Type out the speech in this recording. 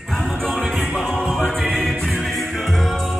I'm gonna keep on working till he comes.